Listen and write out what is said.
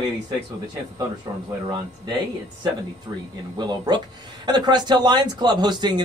86 with a chance of thunderstorms later on today. It's 73 in Willowbrook. And the Cresthill Lions Club hosting